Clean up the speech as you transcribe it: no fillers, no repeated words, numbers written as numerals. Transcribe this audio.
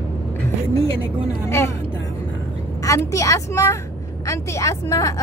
Nije nego ona mlada, ona. Anti asma, anti asma.